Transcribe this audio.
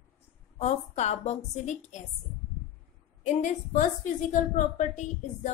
of carboxylic acid. In this first physical property is the